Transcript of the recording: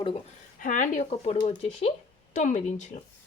పొడుగు, హ్యాండ్ యొక్క పొడుగు వచ్చేసి 9 ఇంచులు.